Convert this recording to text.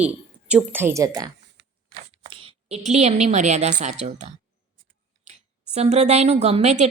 ચૂપ થઈ જતા. એટલી એમની મર્યાદા સાચવતા. સંપ્રદાયનું ગમે તે.